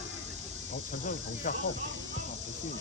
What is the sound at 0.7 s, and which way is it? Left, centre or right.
Speech, left.